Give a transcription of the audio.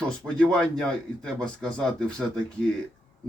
Що сподівання, і треба сказати, все-таки.